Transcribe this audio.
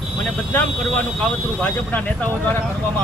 મને બદનામ કરવાનું કાવતરું ભાજપના નેતાઓ દ્વારા કરવામાં.